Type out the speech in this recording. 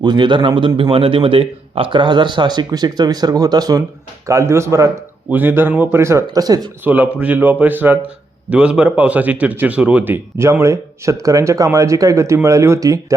उजनी धरणामधून भीमा नदीमध्ये 11,600 क्युसेकचा विसर्ग होत असून काल दिवसभरात उजनी धरण व परिसरात तसेच सोलापूर जिल्हा परिसरात दिवसभर पावसाची चिरचिर सुरू होती, ज्यामुळे शेतकऱ्यांच्या कामाला जी काही गती मिळाली होती.